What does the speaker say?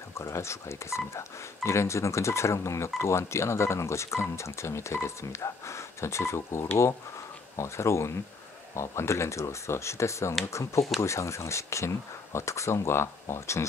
평가를 할 수가 있겠습니다. 이 렌즈는 근접 촬영 능력 또한 뛰어나다는 것이 큰 장점이 되겠습니다. 전체적으로 새로운 번들 렌즈로서 휴대성을 큰 폭으로 향상시킨 특성과 준수.